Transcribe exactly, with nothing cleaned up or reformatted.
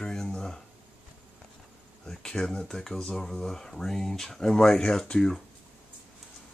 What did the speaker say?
In the, the cabinet that goes over the range. I might have to.